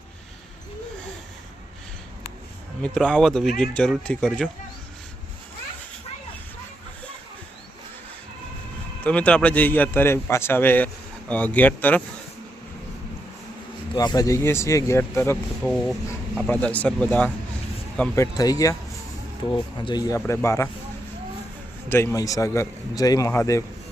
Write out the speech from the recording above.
મિત્રો, આવો તો વિઝિટ જરૂરથી કરજો. તો મિત્રો, આપણે જઈએ અત્યારે પાછા હવે ગેટ તરફ. તો આપણે જઈએ છીએ ગેટ તરફ. તો આપણા દર્શન બધા કમ્પ્લીટ થઈ ગયા, તો જઈએ આપણે બહાર. જય મહીસાગર, જય મહાદેવ.